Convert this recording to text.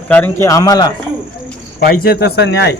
कारण की आम्हाला पाहिजे तसा न्याय.